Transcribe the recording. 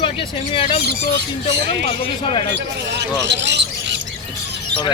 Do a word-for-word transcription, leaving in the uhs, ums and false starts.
আছে semi adult দুটো তিনটে মতন, বাদ বাকি সব অ্যাডাল্ট। ও। সব।